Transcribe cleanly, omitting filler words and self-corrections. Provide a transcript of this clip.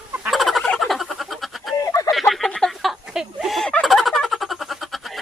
Sa akin.